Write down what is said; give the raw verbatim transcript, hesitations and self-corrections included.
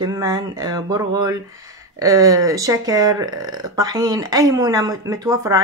تمن، برغل، شكر، طحين، أي مونة متوفرة.